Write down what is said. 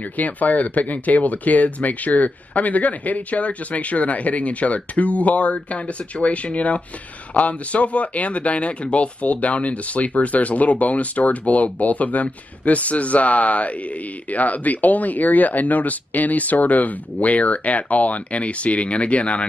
Your campfire, the picnic table, the kids, make sure, I mean, they're going to hit each other, just make sure they're not hitting each other too hard kind of situation, you know. The sofa and the dinette can both fold down into sleepers. There's a little bonus storage below both of them. This is the only area I noticed any sort of wear at all on any seating. And again, on an